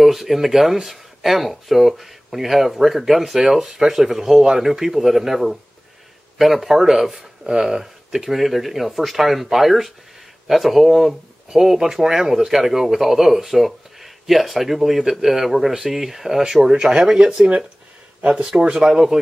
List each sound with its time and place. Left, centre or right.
0.0 s speech: centre
18.6 s speech: centre